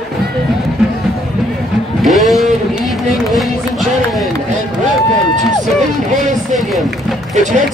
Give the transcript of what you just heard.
Good evening, ladies and gentlemen, and welcome to Celine Hoyle Stadium for tonight's